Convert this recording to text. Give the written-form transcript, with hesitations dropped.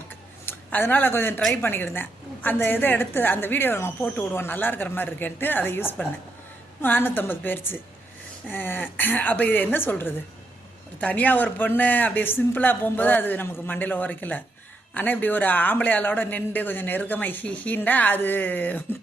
அதனால் கொஞ்சம் ட்ரை பண்ணிக்கிட்டு இருந்தேன். அந்த இதை எடுத்து அந்த வீடியோ நம்ம போட்டு விடுவோம், நல்லா இருக்கிற மாதிரி இருக்கேன்ட்டு அதை யூஸ் பண்ணேன். 450 போயிருச்சு. அப்போ இது என்ன சொல்கிறது, ஒரு தனியாக ஒரு பொண்ணு அப்படியே சிம்பிளாக போகும்போது அது நமக்கு மண்டையில் உரைக்கல. ஆனால் இப்படி ஒரு ஆம்பளையாளோட நின்று கொஞ்சம் நெருக்கமாக ஹீண்டா அது.